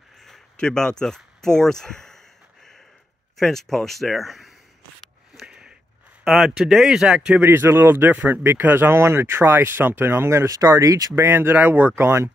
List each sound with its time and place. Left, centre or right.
0.2 s a sound: centre
3.3 s speech: centre
5.5 s a sound: centre
6.2 s speech: centre
7.3 s speech: right
10.5 s speech: right
11.1 s speech: right
11.9 s speech: right